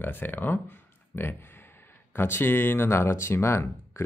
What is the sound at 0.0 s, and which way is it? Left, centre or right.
Speech, left.